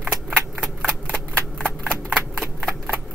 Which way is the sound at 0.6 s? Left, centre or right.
Centre.